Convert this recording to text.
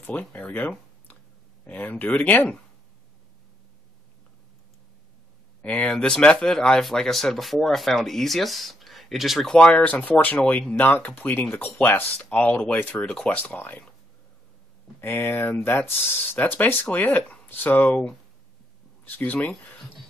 Hopefully, there we go. And do it again. And this method, like I said before, I found easiest. It just requires, unfortunately, not completing the quest all the way through the quest line. And that's basically it. So, excuse me.